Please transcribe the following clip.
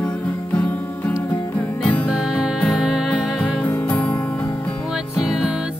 Remember what you